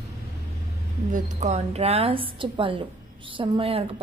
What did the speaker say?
With contrast பல்லு. செம்மையாக இருக்குது.